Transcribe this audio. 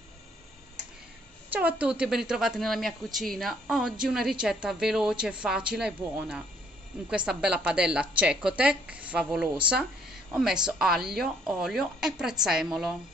Ciao a tutti e ben ritrovati nella mia cucina. Oggi una ricetta veloce, facile e buona. In questa bella padella Cecotec, favolosa, ho messo aglio, olio e prezzemolo.